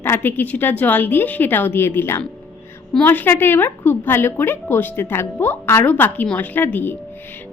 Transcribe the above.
তাতে কিছুটা জল দিয়ে সেটাও দিয়ে দিলাম। মশলাটা এবার খুব ভালো করে কষতে থাকবো আরও বাকি মশলা দিয়ে।